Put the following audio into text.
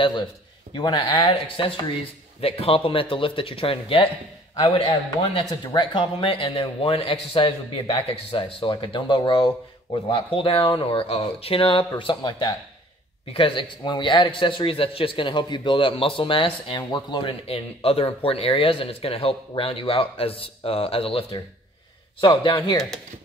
Deadlift. You want to add accessories that complement the lift that you're trying to get. I would add one that's a direct complement, and then one exercise would be a back exercise. So like a dumbbell row or the lat pull down or a chin up or something like that. Because when we add accessories, that's just going to help you build up muscle mass and workload in other important areas, and it's going to help round you out as a lifter. So down here,